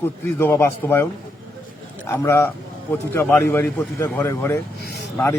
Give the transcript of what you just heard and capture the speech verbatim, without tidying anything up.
একত্রিশ দফা বাস্তবায়ন। আমরা প্রতিটা বাড়ি বাড়ি, প্রতিটা ঘরে ঘরে নারী।